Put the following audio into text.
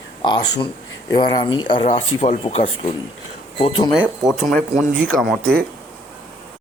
আসুন এবার আমি রাশিফল প্রকাশ করি। প্রথমে পঞ্জিকা মতে।